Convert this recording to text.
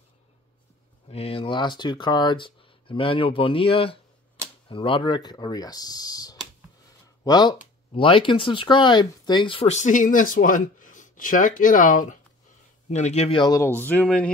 And the last two cards, Emmanuel Bonilla and Roderick Arias. Well, like and subscribe. Thanks for seeing this one. Check it out. I'm going to give you a little zoom in here.